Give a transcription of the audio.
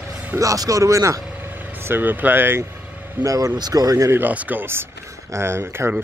Last goal to winner. So we were playing, no one was scoring any last goals. Carried on.